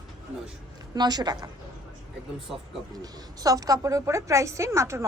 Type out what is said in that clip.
900। 900 টাকা। একদম সফট কাপড়। সফট কাপড়ের উপরে প্রাইস সেম মাত্র।